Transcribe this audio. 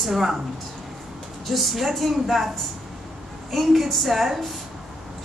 Around, just letting that ink itself.